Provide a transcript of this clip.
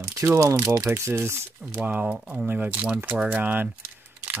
Two Alolan Vulpixes, while only like one Porygon.